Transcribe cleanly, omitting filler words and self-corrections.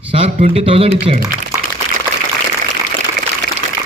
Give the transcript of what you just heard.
Sir 20,000 ఇచ్చాడు.